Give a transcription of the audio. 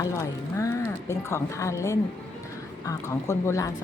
อร่อยมาก เป็นของทานเล่น ของคนโบราณ